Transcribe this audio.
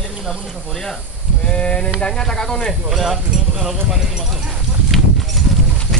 Να μπουν στα φορεία. 99% ναι. Ωραία, το κάνω εγώ, πάνε ετοιμαστώ.